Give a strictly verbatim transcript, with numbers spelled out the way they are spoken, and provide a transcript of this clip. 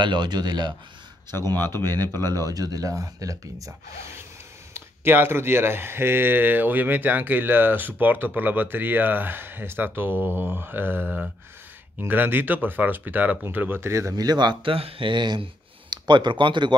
L'alloggio della sagomato bene per l'alloggio della, della pinza. Che altro dire? Eh, ovviamente anche il supporto per la batteria è stato eh, ingrandito per far ospitare appunto le batterie da mille watt. E poi per quanto riguarda